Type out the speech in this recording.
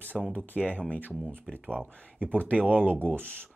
Do que é realmente o mundo espiritual e por teólogos.